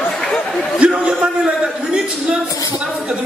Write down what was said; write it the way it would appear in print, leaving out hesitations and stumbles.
You don't get money like that. We need to learn from South Africa. The